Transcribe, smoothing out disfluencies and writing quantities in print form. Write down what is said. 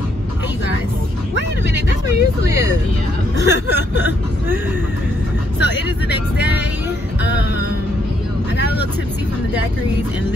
Hey you guys. Wait a minute, that's where you used to live. Yeah. So it is the next day. I got a little tipsy from the daiquiris and